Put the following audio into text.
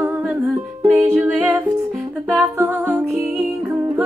And the major lift, the baffled king.